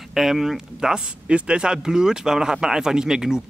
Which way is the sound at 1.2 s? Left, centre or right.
Right.